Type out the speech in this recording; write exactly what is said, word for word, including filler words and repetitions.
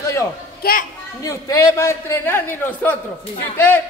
Yo. ¿Qué? Ni usted va a entrenar ni nosotros. Si usted